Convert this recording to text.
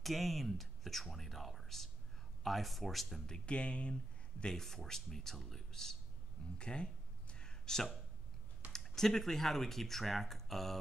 Gained the $20. I forced them to gain, they forced me to lose. Okay? So, typically, how do we keep track of